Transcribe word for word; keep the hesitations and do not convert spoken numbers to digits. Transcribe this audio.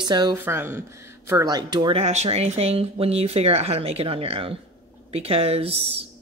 So from for like DoorDash or anything when you figure out how to make it on your own, because.